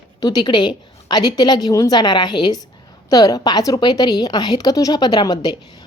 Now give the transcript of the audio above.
तू तिकडे आदित्यला घेऊन जाणार आहेस तर 5 रुपये तरी आहेत का तुझ्या पदरामध्ये?